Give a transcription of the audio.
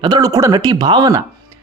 ಅದರಲ್ಲೂ ಕೂಡ ನಟಿ ಭಾವನಾ.